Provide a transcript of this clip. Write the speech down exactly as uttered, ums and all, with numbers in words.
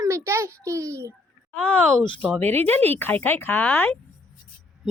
Tasty. ও, strawberry jelly খাই খাই খাই।